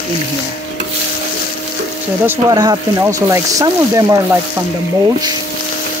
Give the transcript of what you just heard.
In here. So that's what happened also, like some of them are like from the mulch.